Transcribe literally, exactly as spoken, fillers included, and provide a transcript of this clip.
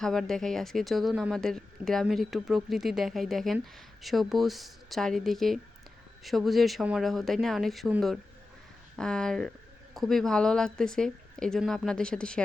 খাবার দেখাই। আজকে চলুন আমাদের গ্রামের একটু প্রকৃতি দেখাই। দেখেন সবুজ, চারিদিকে সবুজের সমারোহ, তাই না? অনেক সুন্দর আর খুবই ভালো লাগতেছে, এই জন্য আপনাদের সাথে শেয়ার।